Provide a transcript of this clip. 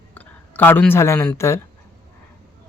काढून झाल्यानंतर.